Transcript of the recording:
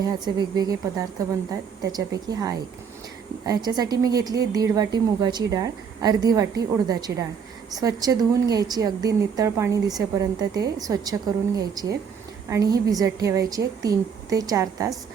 ह्याचे वेगवेगळे पदार्थ बनतात, त्याच्यापैकी हा एक. याच्यासाठी मी घेतली आहे 1.5 वाटी मुगाची डाळ, अर्धी वाटी उडदाची डाळ. स्वच्छ धुवून घ्यायची, अगदी नितळ पाणी दिसेपर्यंत ते स्वच्छ करून घ्यायची आहे आणि ही भिजत ठेवायची आहे 3 ते 4 तास.